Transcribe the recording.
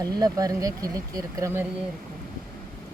நல்லா பாருங்கள், கிளிக்கு இருக்கிற மாதிரியே இருக்கும்.